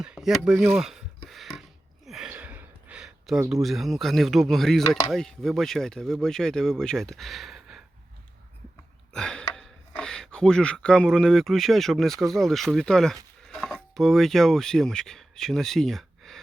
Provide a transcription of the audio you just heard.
Як би в нього. Так, друзі, ну-ка, невдобно різати. Ай, вибачайте, вибачайте, вибачайте. Хочу ж камеру не виключати, щоб не сказали, що Віталя повитягував сімочки чи насіння.